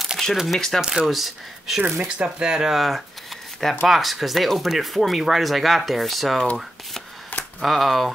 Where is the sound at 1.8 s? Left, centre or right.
Centre.